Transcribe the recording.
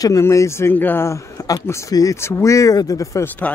An amazing atmosphere. It's weird at the first time.